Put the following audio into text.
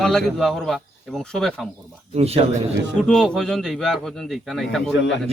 আমার লাগি দোয়া করবা এবং সবে কাম করবা। ইনশাআল্লাহ। কুটো কয়জন যাইবা আর কয়জন যাইতা না, এটা করবা।